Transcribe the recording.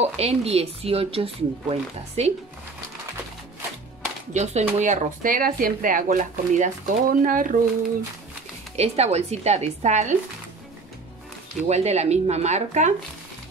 En 18.50, ¿sí? Yo soy muy arrocera, siempre hago las comidas con arroz. Esta bolsita de sal, igual de la misma marca.